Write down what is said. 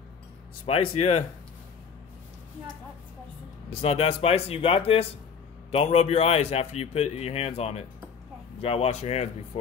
Spicy, yeah. Not that spicy. It's not that spicy. You got this? Don't rub your eyes after you put your hands on it. Okay. You got to wash your hands before.